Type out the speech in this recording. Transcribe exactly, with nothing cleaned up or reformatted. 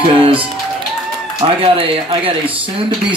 Because I got a I got a soon-to-be